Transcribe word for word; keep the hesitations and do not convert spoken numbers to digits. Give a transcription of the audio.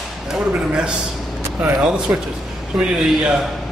That would have been a mess. All right, all the switches. So we need a uh,